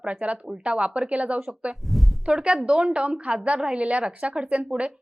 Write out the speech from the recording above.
प्रचारात उलटा वापर केला जाऊ शकतोय. थोडक्यात 2 टर्म खासदार राहिलेल्या रक्षा खडसेंपुढे.